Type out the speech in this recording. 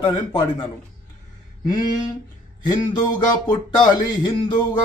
నేను పాడినాను. హిందూగా పుట్టాలి, హిందూగా.